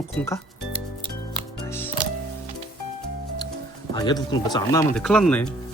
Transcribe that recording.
콩가? 아이씨. 아, 얘도 그럼 몇 장 안 남았는데 큰일 났네.